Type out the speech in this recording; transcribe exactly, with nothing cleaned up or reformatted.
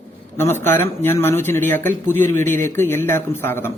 നമസ്കാരം, ഞാൻ മനോജ് നെടിയാക്കൽ. പുതിയൊരു വീഡിയോയിലേക്ക് എല്ലാവർക്കും സ്വാഗതം.